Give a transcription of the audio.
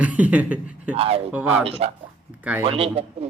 เพราะว่า ไกล วันนี้ก็ขึ้น